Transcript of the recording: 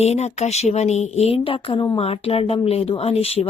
నేనక్క శివని, ఏంటక్క నువ్వు మాట్లాడడం లేదు అని శివ.